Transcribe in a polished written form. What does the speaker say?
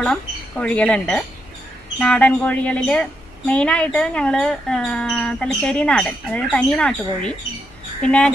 കോഴികളുണ്ട്. നാടൻ കോഴികളിൽ മെയിനായിട്ട് ഞങ്ങൾ തലശ്ശേരി നാടൻ, അതായത് തനി നാട്ടുകോഴി, പിന്നെ.